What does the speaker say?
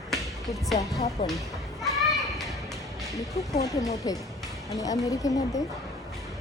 पुढचा हा पण. आणि खूप मोठे मोठे आहेत. आणि अमेरिकेमध्ये.